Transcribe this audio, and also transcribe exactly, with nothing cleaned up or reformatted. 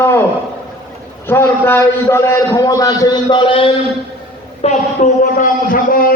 সরকারি দলের, ক্ষমতাসীন দলের top to bottom সকল।